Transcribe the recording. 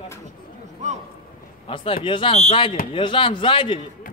Оставь, Ержан сзади, Ержан сзади.